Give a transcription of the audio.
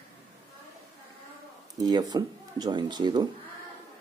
EFും join ചെയ്തു.